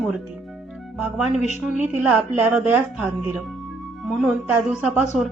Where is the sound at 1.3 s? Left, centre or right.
Left.